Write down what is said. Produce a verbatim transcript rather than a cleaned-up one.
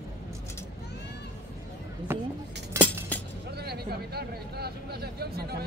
Órdenes, mi capitán, registrada segunda sección.